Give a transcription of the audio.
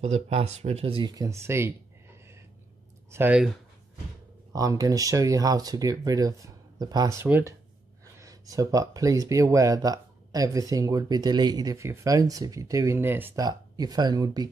For the password, as you can see. So I'm going to show you how to get rid of the password. So, but please be aware that everything would be deleted if your phone. So if you're doing this, that your phone would be